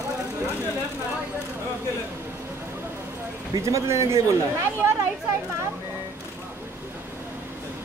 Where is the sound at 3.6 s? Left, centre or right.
Right.